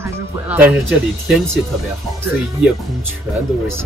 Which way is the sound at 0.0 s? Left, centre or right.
Centre.